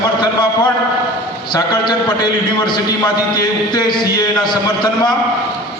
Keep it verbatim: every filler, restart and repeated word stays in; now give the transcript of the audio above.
સમર્થનમાં પણ સાંકળચંદ પટેલ યુનિવર્સિટીમાંથી તે વખતે સીએએના સમર્થનમાં.